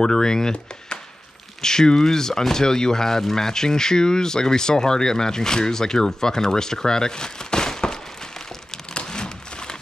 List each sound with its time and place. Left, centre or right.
0.0 s speech: left
1.6 s speech: left
9.0 s a sound: left